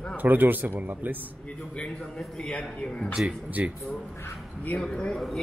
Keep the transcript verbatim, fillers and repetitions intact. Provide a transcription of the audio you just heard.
थोड़ा जोर से बोलना प्लीज। ये जो ब्लेंड्स हमने तैयार किए हुए हैं। जी जी। तो ये होता है। ये।